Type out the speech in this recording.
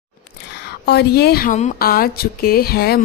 और ये हम आ चुके हैं।